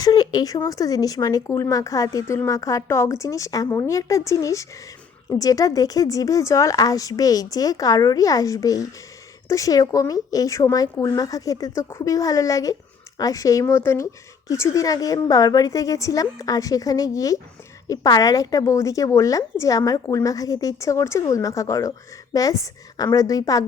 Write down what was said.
আসলে এই সমস্ত জিনিস মানে কুল মাখা, তেঁতুল মাখা, টক জিনিস এমনই একটা জিনিস যেটা দেখে জিভে জল আসবেই, যে কারোরই আসবেই। তো সেরকমই এই সময় কুল মাখা খেতে তো খুবই ভালো লাগে। আর সেই মতনই কিছুদিন আগে আমি বাবার বাড়িতে গেছিলাম, আর সেখানে গিয়েই এই পাড়ার একটা বৌদিকে বললাম যে আমার কুল মাখা খেতে ইচ্ছা করছে, কুল মাখা করো। ব্যাস আমরা দুই পাক।